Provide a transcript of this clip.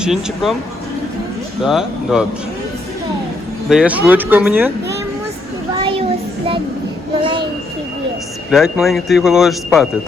Чинчиком? Так? Добре. Даєш ручку мені? Я йому співаю "Сплять маленькі діти". Сплять маленькі, ти його ложиш спати.